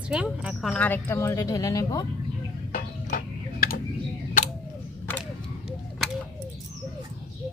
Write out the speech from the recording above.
Ice cream এখন আরেকটা মোল্ডে ঢেলে নেব।